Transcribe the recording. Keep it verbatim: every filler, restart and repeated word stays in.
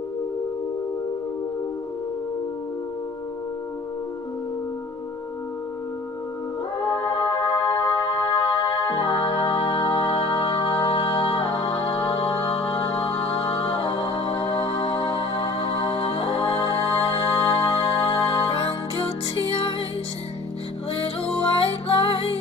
Brown guilty eyes and little white lies.